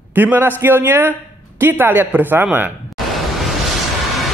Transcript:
Gimana skillnya? Kita lihat bersama.